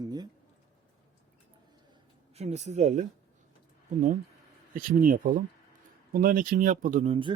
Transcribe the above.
Diye. Şimdi sizlerle bunların ekimini yapalım. Bunların ekimini yapmadan önce